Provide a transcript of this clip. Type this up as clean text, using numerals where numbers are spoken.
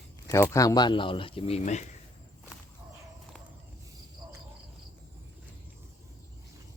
แถวข้างบ้านเราล่ะจะมีไหม